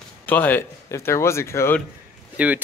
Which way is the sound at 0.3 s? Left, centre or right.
Left.